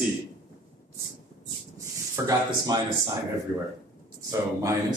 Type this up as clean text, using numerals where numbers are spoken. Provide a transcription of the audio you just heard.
Forgot this minus sign everywhere. So minus.